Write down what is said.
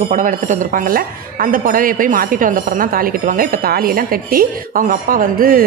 புடவை எடுத்துகிட்டு வந்திருப்பாங்கல்ல, அந்த புடவையை போய் மாற்றிட்டு வந்தப்புறம் தான் தாலி கட்டுவாங்க. இப்போ தாலியெல்லாம் கட்டி அவங்க அப்பா வந்து